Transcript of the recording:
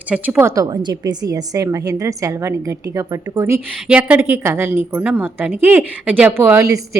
చచ్చిపోతావు అని చెప్పేసి ఎస్ఐ మహేంద్ర సెల్వాని గట్టిగా పట్టుకొని ఎక్కడికి కదలనీయకుండా మొత్తానికి పోలీస్.